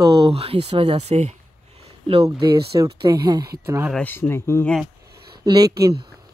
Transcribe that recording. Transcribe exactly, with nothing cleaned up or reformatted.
तो इस वजह से लोग देर से उठते हैं, इतना रश नहीं है। लेकिन।